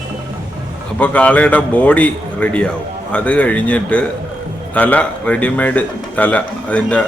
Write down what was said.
അപ്പോൾ കാളയുടെ ബോഡി റെഡിയാവും. അത് കഴിഞ്ഞിട്ട് തല, റെഡിമെയ്ഡ് തല, അതിന്റെ.